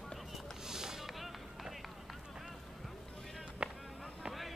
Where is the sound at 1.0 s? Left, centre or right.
Centre.